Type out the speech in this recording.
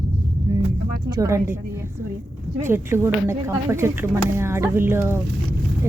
చూడండి, చెట్లు కూడా ఉన్నాయి, కంప చెట్లు మన అడవిలో.